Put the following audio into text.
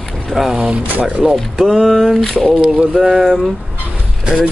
Like a lot of burns all over them, and they